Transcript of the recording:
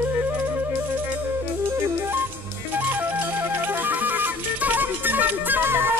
(no speech)